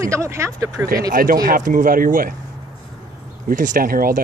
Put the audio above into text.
Don't have to prove anything. I don't have to move out of your way. We can stand here all day.